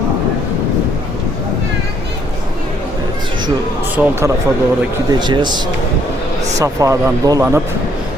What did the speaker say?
Evet, şu sol tarafa doğru gideceğiz. Safa'dan dolanıp.